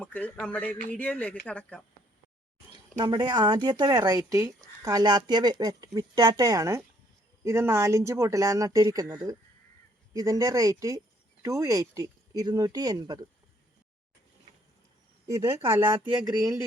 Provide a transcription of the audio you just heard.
നമുക്ക് നമ്മുടെ വീഡിയോയിലേക്ക് കടക്കാം. നമ്മുടെ ആദ്യത്തെ വെറൈറ്റി കലാത്തിയ വിറ്റാറ്റയാണ്. ഇത് 4 ഇഞ്ച് പോട്ടിലാണ് നട്ടിരിക്കുന്നത്. ഇതിന്റെ റേറ്റ് 280, 280. ഇത് കലാത്തിയ ഗ്രീൻ.